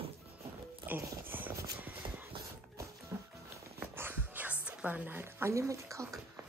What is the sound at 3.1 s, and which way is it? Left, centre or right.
Music, right.